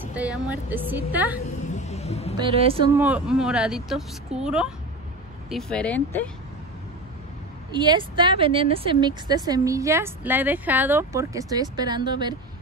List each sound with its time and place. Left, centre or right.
0.0 s speech: centre
1.9 s a sound: left
2.3 s a woman's voice: right
3.0 s speech: centre
7.7 s speech: centre